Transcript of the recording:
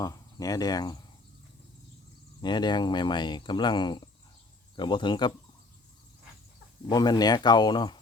แหนแดง แหนแดงใหม่ๆกำลัง ก็บ่ถึงกับ บ่แม่นแหนเก่าเนาะ